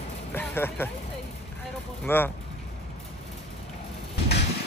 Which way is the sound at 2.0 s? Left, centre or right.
Centre.